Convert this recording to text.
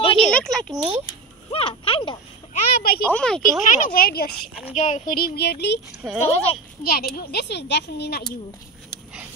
Did he look like me? Yeah, kind of. But he kind of wear your hoodie weirdly. So I was like, yeah, this was definitely not you.